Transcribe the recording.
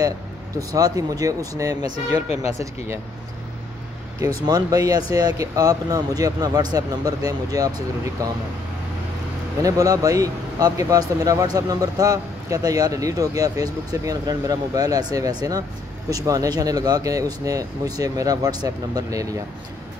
तो साथ ही मुझे उसने मैसेंजर पे मैसेज किया कि उस्मान भाई, ऐसे है कि आप ना मुझे अपना व्हाट्सएप नंबर दें, मुझे आपसे ज़रूरी काम है। मैंने बोला, भाई, आपके पास तो मेरा व्हाट्सएप नंबर था। कहता, यार, डिलीट हो गया, फेसबुक से भी अनफ्रेंड मेरा मोबाइल, ऐसे वैसे ना कुछ बहाने शाने लगा के उसने मुझसे मेरा व्हाट्सएप नंबर ले लिया।